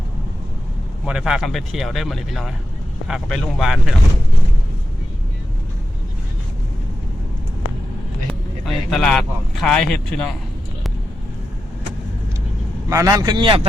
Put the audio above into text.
บ่ได้พากันไปเที่ยวได้มื้อนี้พี่น้อง พากันไปโรงพยาบาลพี่น้อง อันนี้ตลาดขายเห็ดพี่น้อง มานั่นคือเงียบ